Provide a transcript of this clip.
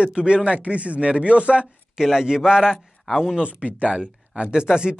Tuviera una crisis nerviosa que la llevara a un hospital. Ante esta situación,